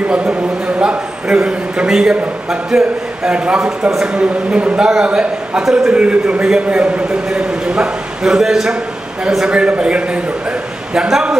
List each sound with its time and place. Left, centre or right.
0.1 s a man's voice: centre